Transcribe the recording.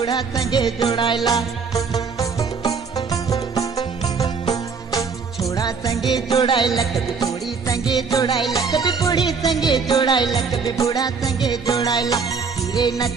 बूढ़ा संगे जोड़ायला, छोड़ा संगे जोड़ायला, कभी छोड़ी संगे जोड़ायला, कभी बूढ़ी संगे जोड़ायला, कभी बूढ़ा संगे जोड़ायला। धीरे।